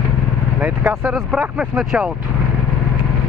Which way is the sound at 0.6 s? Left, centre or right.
Right.